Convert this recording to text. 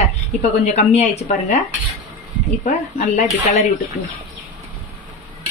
இப்போ கொஞ்சம் கம்மியாயிடுச்சு பாருங்கள். இப்போ நல்லா இப்படி கிளறி விட்டுக்குங்க.